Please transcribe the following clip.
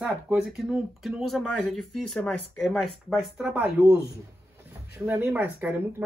Sabe? Coisa que não usa mais, é difícil, é mais trabalhoso. Acho que não é nem mais caro, é muito mais.